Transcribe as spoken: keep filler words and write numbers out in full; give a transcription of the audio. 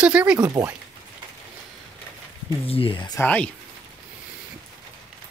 A very good boy. Yes, hi.